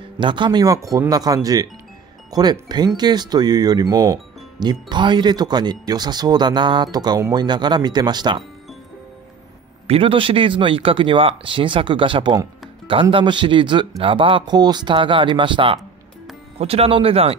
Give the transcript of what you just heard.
中身はこんな感じ。これペンケースというよりもニッパー入れとかに良さそうだなとか思いながら見てました。ビルドシリーズの一角には新作ガシャポンガンダムシリーズラバーコースターがありました。こちらのお値段。